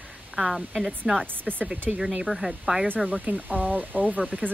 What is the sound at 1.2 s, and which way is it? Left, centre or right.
Speech, right.